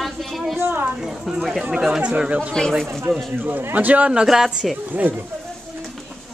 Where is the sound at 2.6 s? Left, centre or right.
Centre.